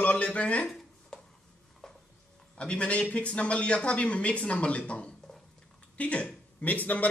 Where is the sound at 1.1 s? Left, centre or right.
Centre.